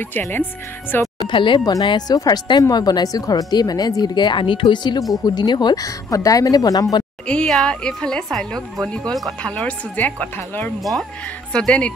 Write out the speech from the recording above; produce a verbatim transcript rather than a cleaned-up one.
Challenge. চব ইফালে বনাই আছোঁ। ফাৰ্ষ্ট টাইম মই বনাইছোঁ ঘৰতেই, মানে যিহেতুকে আনি থৈছিলোঁ বহুত দিনেই হ'ল, সদায় মানে বনাম বনাম। এইয়া এইফালে চাই লওক, বনি গ'ল কঁঠালৰ চুজে, কঁঠালৰ মদ। চ' then.